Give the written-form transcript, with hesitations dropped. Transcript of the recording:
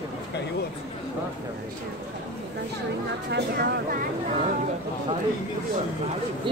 但是应该拍不到。